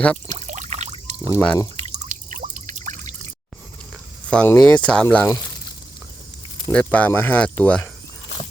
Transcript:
ครับ มัน ฝั่งนี้สามหลัง ได้ปลามาห้าตัว